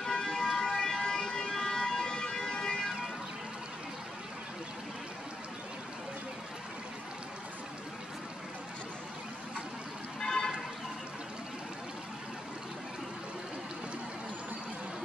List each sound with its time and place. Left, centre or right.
0.1 s siren: left
1.0 s emergency vehicle: centre
2.1 s siren: left
10.2 s a sound: left